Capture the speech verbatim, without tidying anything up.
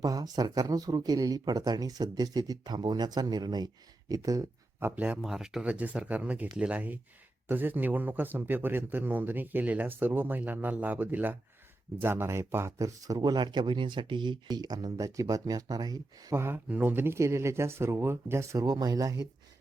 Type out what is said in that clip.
पहा, सरकारनं सुरू केलेली पडताळणी सद्यस्थितीत थांबवण्याचा निर्णय इथं आपल्या महाराष्ट्र राज्य सरकारनं घेतलेला आहे. तसेच निवडणुका संपेपर्यंत नोंदणी केलेल्या सर्व महिलांना लाभ दिला जाणार आहे. पहा, तर सर्व लाडक्या बहिणींसाठी ही आनंदाची बातमी असणार आहे. पहा, नोंदणी केलेल्या ज्या सर्व ज्या सर्व महिला आहेत.